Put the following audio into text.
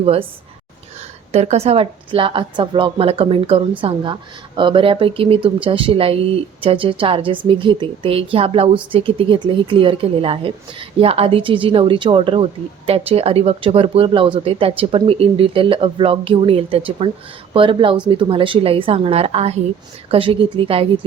दिवस. तर कसा वाटला आजचा व्लॉग मला कमेंट करून सांगा. बऱ्यापैकी मी तुमच्या शिलाईच्या जे चार्जेस मी घेते ते ह्या ब्लाऊजचे किती घेतले हे क्लिअर केलेलं आहे. या आधीची जी नवरीची ऑर्डर होती त्याचे अरिवर्कचे भरपूर ब्लाऊज होते, त्याचे पण मी in detail vlog घेऊन येईल. त्याचे पण पर ब्लाऊज मी तुम्हाला शिलाई सांगणार आहे, कशी घेतली, काय घेतली.